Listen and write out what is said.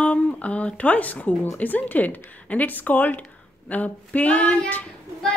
Toy School, isn't it? And it's called Paint.